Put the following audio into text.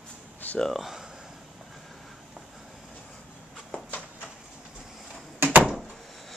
So.